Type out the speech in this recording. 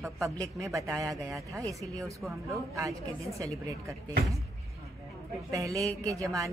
Public में बताया गया था, इसीलिए उसको हम लोग आज के दिन सेलिब्रेट करते हैं। पहले के ज़माने।